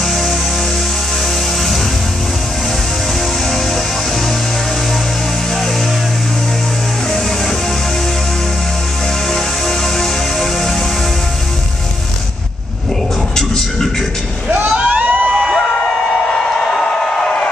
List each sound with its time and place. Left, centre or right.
9.3 s music: centre
14.9 s crowd: right
16.2 s a sound: centre